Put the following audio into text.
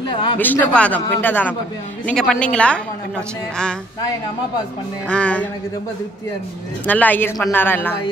விஷ்ணு பாதம் பிண்டதானம் நீங்கள் பண்ணீங்களா? நான் எங்கள் அம்மா அப்பா பண்ணேன். எனக்கு ரொம்ப திருப்தியாக இருந்தது. நல்லா ஐயர் பண்ணாரா எல்லாம்?